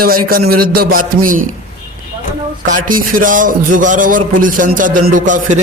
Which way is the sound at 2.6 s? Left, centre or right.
Right.